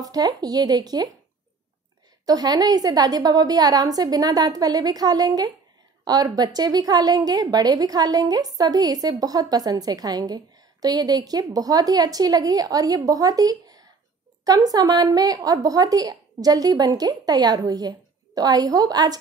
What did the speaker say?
है, ये देखिए। तो है ना, इसे दादी बाबा भी आराम से बिना दांत वाले भी खा लेंगे और बच्चे भी खा लेंगे, बड़े भी खा लेंगे, सभी इसे बहुत पसंद से खाएंगे। तो ये देखिए बहुत ही अच्छी लगी और ये बहुत ही कम सामान में और बहुत ही जल्दी बनके तैयार हुई है। तो I hope आज।